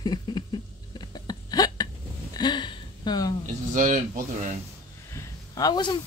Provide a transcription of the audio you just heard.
Oh. It's because I don't bother him. I wasn't.